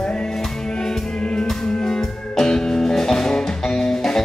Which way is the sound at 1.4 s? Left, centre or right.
Centre.